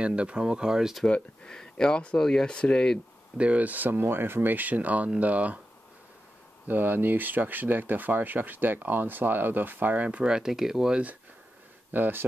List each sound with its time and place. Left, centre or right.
0.0 s speech: right
1.0 s speech: centre
3.3 s speech: right
6.7 s speech: right
10.0 s speech: right
10.3 s speech: centre
11.9 s speech: right